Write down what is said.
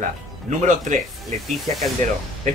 Número 3. Leticia Calderón.